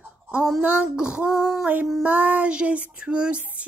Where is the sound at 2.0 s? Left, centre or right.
Right.